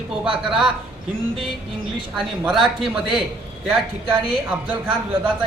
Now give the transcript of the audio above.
उभा करा. हिंदी, इंग्लिश आणि मराठीमध्ये त्या ठिकाणी अफजल खान वधाचा.